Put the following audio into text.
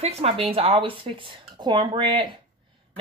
Fix my beans. I always fix cornbread.